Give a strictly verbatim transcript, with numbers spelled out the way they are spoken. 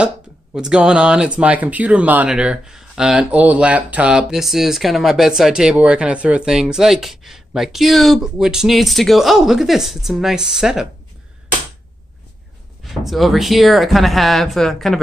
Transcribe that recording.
Up, what's going on? It's my computer monitor, uh, an old laptop. This is kind of my bedside table where I kind of throw things like my cube, which needs to go. Oh, look at this. It's a nice setup. So over here, I kind of have uh, kind of a